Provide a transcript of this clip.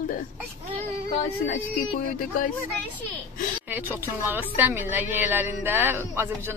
Qalsın, açıqı qoydu, qalsın. Heç oturmaq istəmirlər yerlərində. Azərbaycan.